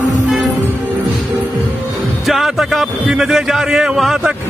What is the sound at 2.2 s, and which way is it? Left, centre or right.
A man's voice, centre.